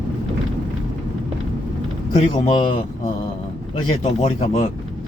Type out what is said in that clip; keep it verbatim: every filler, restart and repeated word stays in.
그리고 뭐 어, 어제 또 보니까 뭐.